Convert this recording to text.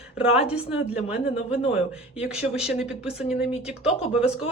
Радісною для мене новиною. І якщо ви ще не підписані на мій TikTok, обов'язково.